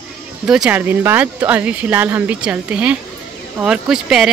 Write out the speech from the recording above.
2-4 दिन बाद। तो अभी फ़िलहाल हम भी चलते हैं और कुछ।